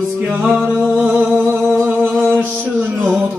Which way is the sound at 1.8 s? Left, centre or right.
Right.